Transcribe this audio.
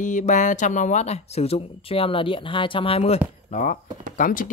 350W này, sử dụng cho em là điện 220. Đó, cắm trực tiếp.